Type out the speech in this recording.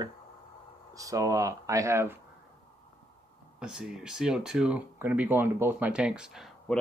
So I have, let's see, CO2 going to be going to both my tanks. What